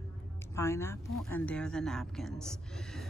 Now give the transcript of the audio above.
Pineapple, and they're the napkins.